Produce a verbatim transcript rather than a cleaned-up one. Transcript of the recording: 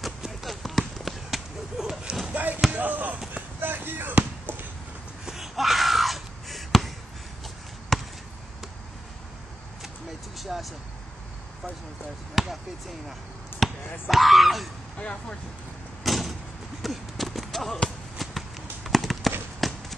Thank you. Thank you. Ah! Made two shots. First one was thirteen. I got fifteen now. Yeah, that's sixteen. I got fourteen. Oh.